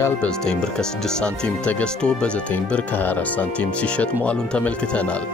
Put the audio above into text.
በ9 ብር ከ6 ሳንቲም ተገዝቶ በ9 ብር ከ24 ሳንቲም ሲሸጥ መዋሉን ተመልክተናል።